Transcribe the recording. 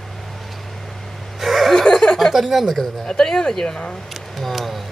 当たりなんだけどね。当たりなんだけどな。うん。